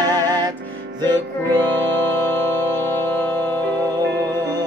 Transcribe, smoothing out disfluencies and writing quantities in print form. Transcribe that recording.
At the cross.